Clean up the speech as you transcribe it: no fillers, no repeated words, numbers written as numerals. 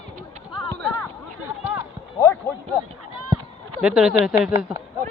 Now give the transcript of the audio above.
어이, 거의 좋아. 냈다, 냈다, 냈다, 냈다, 냈다.